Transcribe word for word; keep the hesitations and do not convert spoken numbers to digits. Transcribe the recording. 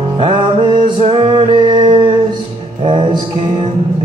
I'm as earnest as can.